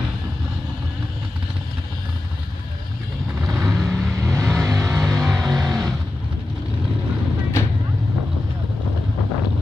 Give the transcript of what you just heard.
(no speech)